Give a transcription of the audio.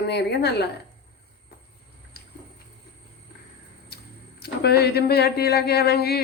നല്ലത്. അപ്പോൾ ഇരുമ്പ് ചട്ടിയിലൊക്കെ ആണെങ്കിൽ.